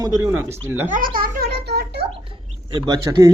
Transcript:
ধরিও না, বিসমিল্লাহ। এই বাচ্চাটি।